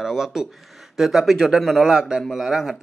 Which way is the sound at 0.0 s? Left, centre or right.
Centre.